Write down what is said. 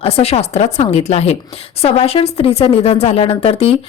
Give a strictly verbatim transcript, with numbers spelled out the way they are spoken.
असं शास्त्रात सांगितलं आहे. सवाष्ण स्त्रीचं निधन झाल्यानंतर ती.